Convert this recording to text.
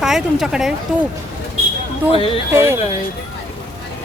काय आहे तुमच्याकडे? तूप, तूप, तेल. आहे.